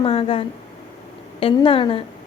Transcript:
എന്നാണ്.